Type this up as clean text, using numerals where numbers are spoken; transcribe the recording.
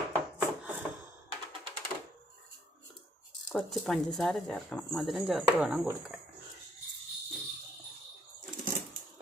കുറച്ച് പഞ്ചസാര ചേർക്കണം. മധുരം ചേർത്ത് വേണം കൊടുക്കാൻ.